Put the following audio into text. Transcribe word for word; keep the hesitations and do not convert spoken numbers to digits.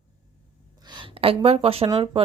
একবার কষানোর পর।